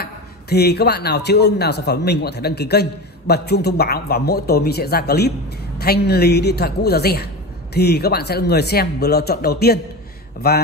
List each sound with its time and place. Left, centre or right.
0.0 s a man's voice: left